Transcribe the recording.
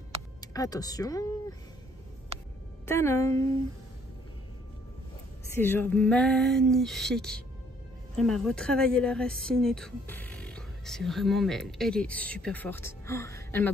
Attention. Tadam! C'est genre magnifique. Elle m'a retravaillé la racine et tout. C'est vraiment, mais elle est super forte. Oh, elle m'a